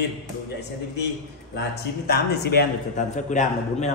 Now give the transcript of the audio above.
Độ nhạy sensitivity là 98 decibel, và tần suất quy đam là 45.